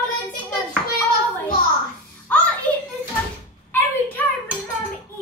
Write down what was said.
I think it's Always. Floss. I'll eat this one every time when Mama eats.